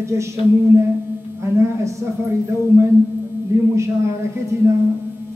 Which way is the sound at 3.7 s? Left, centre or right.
Right.